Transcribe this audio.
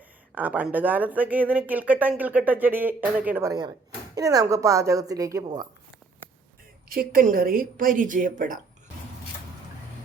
പണ്ട് കാലത്തൊക്കെ ഇതിന് കിൽക്കട്ടം കിൽക്കട്ട ചെടി എന്നൊക്കെയാണ് പറയാറ്. ഇനി നമുക്ക് പാചകത്തിലേക്ക് പോവാം. ചിക്കൻ കറി പരിചയപ്പെടാം.